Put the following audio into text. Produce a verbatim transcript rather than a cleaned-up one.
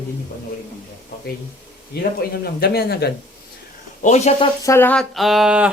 Hindi po ang reminder. Okay? Sige lang po, inom lang. Damihan agad. Okay, shout out sa lahat. Ah...